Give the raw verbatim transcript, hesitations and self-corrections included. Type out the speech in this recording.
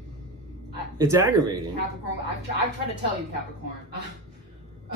I, It's aggravating. Capricorn, I've, tr- I've tried to tell you, Capricorn.